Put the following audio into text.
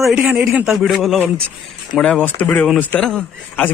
ଏଇଠି ତାର ଭିଡ଼ିଓ ଭଲ ବନୁଛି, ବଢ଼ିଆ ମସ୍ତ ଭିଡ଼ିଓ ବନୁଛି ତାର। ଆଜି।